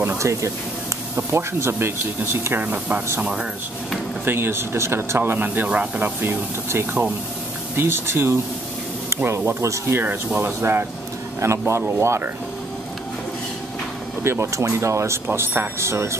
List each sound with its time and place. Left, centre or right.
0.2 s speech: right
1.1 s speech: right
2.6 s speech: right
4.2 s speech: right
6.7 s speech: right
10.0 s speech: right
11.3 s speech: right
14.2 s speech: right
15.2 s speech: right